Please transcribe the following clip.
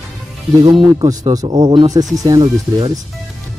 Llegó muy costoso, o no sé si sean los distribuidores.